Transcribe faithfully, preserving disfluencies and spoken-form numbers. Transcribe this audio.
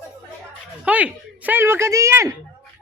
Hoy! Sel, wag ka diyan!